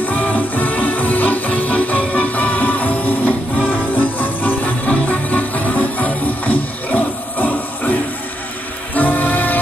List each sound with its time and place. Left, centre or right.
0.0 s music: left